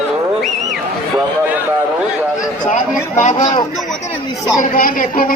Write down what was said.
దొంగలున్నారు, జాగ్రత్త. బాబు, ఎక్కువ.